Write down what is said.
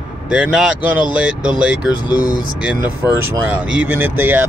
They're not going to let the Lakers lose in the first round, even if they have